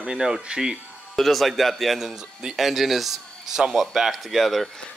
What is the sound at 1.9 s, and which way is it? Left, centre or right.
Speech, centre.